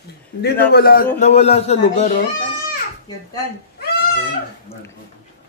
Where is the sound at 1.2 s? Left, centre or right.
Centre.